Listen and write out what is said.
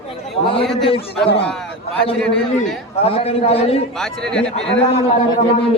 Volunteers అక్కడికి వెళ్ళి సహకరించాలి. ఈ అన్నదాన కార్యక్రమాన్ని.